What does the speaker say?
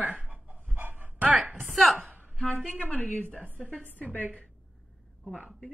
All right, so I think I'm gonna use this. If it's too big, oh wow.